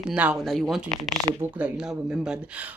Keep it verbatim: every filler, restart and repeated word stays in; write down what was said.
Now that you want to introduce a book that you now remembered?